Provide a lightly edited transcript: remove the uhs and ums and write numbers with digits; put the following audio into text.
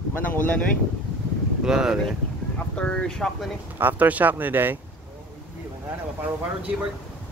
Manang ulan eh. Wala na eh. After shock na ni. Aftershock ni day. Hindi, mana na paro-paro G-Bird.